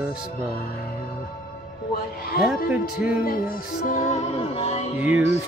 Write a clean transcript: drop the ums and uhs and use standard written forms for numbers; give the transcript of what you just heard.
Smile? What happened to the smile I used?